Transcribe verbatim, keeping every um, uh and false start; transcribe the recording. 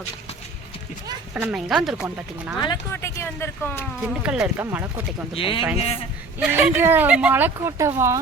இப்போ நம்ம எங்கே வந்திருக்கோம்னு பார்த்தீங்கன்னா, மலைக்கோட்டைக்கு வந்திருக்கோம். திண்டுக்கல்ல இருக்க மலைக்கோட்டைக்கு வந்திருக்கோம் ஃப்ரெண்ட்ஸ். எங்க மலைக்கோட்டை?